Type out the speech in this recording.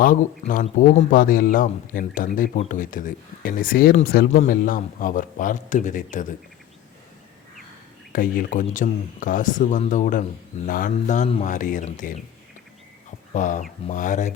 நான் போகும் பாதையெல்லாம் என் தந்தை போட்டு வைத்தது. என்னை சேரும் செல்வம் எல்லாம் அவர் பார்த்து விதைத்தது. கையில் கொஞ்சம் காசு வந்தவுடன் நான் தான் மாறியிருந்தேன். அப்பா மாற.